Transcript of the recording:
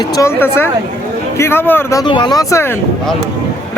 চলতেছে। কি খবর দাদু, ভালো আছেন? ভালো।